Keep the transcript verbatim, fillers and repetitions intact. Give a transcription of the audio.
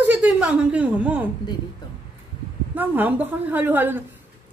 Kasi ito yung maanghang kinuha mo. Hindi, dito. Maanghang, baka halo-halo na.